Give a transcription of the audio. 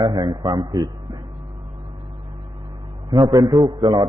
แห่งความผิด เราเป็นทุกข์ตลอด